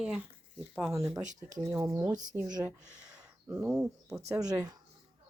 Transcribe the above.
І пагони, бачите, які в нього моцні вже. Ну, оце вже.